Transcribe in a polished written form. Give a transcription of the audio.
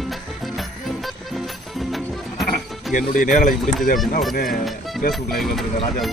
என்னுடைய நேரலை முடிஞ்சது அப்படின்னா உடனே ஃபேஸ்புக் லைவ் வந்துருங்க ராஜா.